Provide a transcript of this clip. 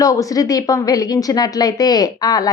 ఉసిరి దీపం వెలిగించినట్లయితే ఆ